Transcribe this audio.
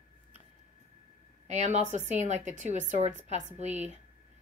I am also seeing like the Two of Swords possibly.